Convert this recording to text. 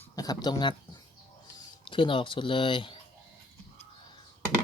นะครับต้องงัด ขึ้นออกสุดเลย